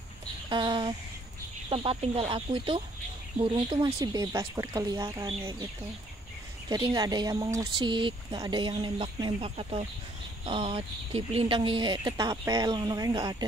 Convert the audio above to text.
Tempat tinggal aku itu burung itu masih bebas berkeliaran kayak gitu. Jadi nggak ada yang mengusik, nggak ada yang nembak-nembak atau dipelintangi ketapel, ngono kan nggak ada.